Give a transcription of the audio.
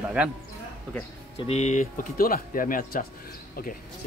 Kan? Okey, jadi begitulah dia punya cas. Okey.